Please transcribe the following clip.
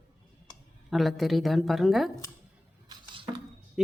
நல்லா தெரியுதான்னு பாருங்கள்.